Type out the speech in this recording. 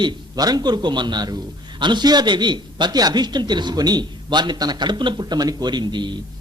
వరం కోరుకోమన్నారు. అనసూయాదేవి పతి అభీష్టం తెలుసుకుని వారిని తన కడుపున పుట్టమని కోరింది.